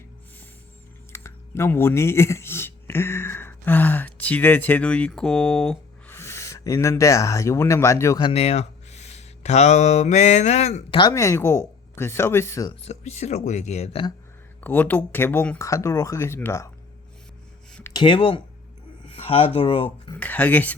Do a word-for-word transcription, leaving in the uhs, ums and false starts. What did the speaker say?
너 뭐니? 아, 지뢰 제도 있고 있는데, 아, 요번에 만족하네요. 다음에는, 다음이 아니고 그 서비스, 서비스라고 얘기해야 되나? 그것도 개봉하도록 하겠습니다. 개봉하도록 하겠습니다.